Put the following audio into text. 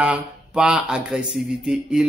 Par agressivité.